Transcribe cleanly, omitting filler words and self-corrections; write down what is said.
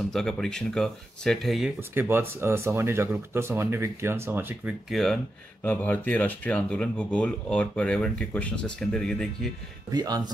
क्षमता का परीक्षण का सेट है ये। उसके बाद सामान्य जागरूकता, सामान्य विज्ञान, सामाजिक विज्ञान, भारतीय राष्ट्रीय आंदोलन, भूगोल और पर्यावरण के क्वेश्चन इसके अंदर। ये देखिए अभी आंसर।